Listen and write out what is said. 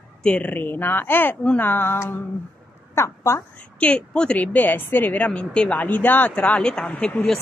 terrena. È una tappa che potrebbe essere veramente valida tra le tante curiosità.